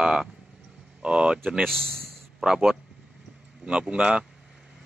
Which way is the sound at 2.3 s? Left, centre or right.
Centre.